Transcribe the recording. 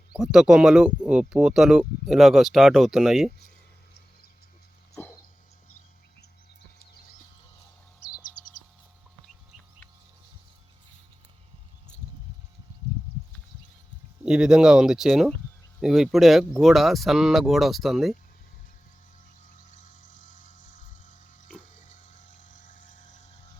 కొత్త కొమ్మలు, పూతలు ఇలాగ స్టార్ట్ అవుతున్నాయి. ఈ విధంగా ఉంది చేను. ఇవి ఇప్పుడే గోడ, సన్న గోడ వస్తుంది.